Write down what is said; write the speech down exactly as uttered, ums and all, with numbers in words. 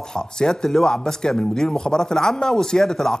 سيادة اللواء عباس كامل مدير المخابرات العامة، وسياده العقيد.